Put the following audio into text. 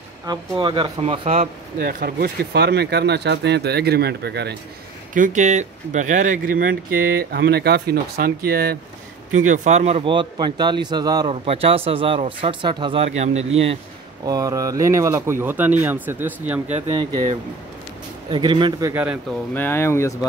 आपको अगर खमखा खरगोश की फार्मिंग करना चाहते हैं तो एग्रीमेंट पे करें, क्योंकि बग़ैर एग्रीमेंट के हमने काफ़ी नुकसान किया है। क्योंकि फार्मर बहुत 45,000 और 50,000 और 60-60 हज़ार के हमने लिए हैं और लेने वाला कोई होता नहीं है हमसे, तो इसलिए हम कहते हैं कि एग्रीमेंट पे करें। तो मैं आया हूँ इस बार।